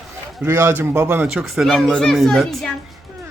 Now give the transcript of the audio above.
Rüyacığım, babana çok selamlarımı ilet. Söyleyeceğim.